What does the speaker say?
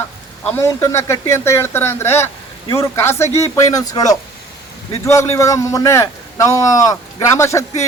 ಅಮೌಂಟನ್ನು ಕಟ್ಟಿ ಅಂತ ಹೇಳ್ತಾರೆ. ಅಂದರೆ ಇವರು ಖಾಸಗಿ ಫೈನಾನ್ಸ್ಗಳು. ನಿಜವಾಗ್ಲೂ ಇವಾಗ ಮೊನ್ನೆ ನಾವು ಗ್ರಾಮ ಶಕ್ತಿ.